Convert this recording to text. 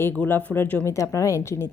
এই গোলাপ ফুলের জমিতে আপনারা এন্ট্রি নিতে।